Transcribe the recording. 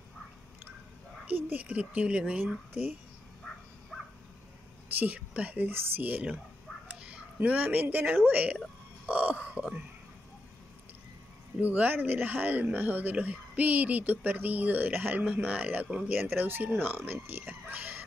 Indescriptiblemente, chispas del cielo. Nuevamente en Alhué, ojo. Lugar de las almas o de los espíritus perdidos, de las almas malas, como quieran traducir, no, mentira.